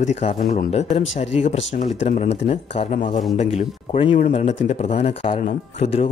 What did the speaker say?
കാരണങ്ങളുണ്ട്. ഇത്തരം ശാരീരിക പ്രശ്നങ്ങൾ ഇത്തരം മരണത്തിന് കാരണമാകാറുണ്ടെങ്കിലും കുഴഞ്ഞു വീണ് മരണത്തിന്റെ പ്രധാന കാരണം ഹൃദ്രോഗം.